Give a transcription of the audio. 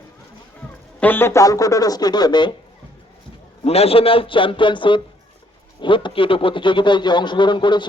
দিল্লি তালকটোরা স্টেডিয়ামে national championship hip kiddo প্রতিযোগিতায় যে অংশগ্রহণ করেছে।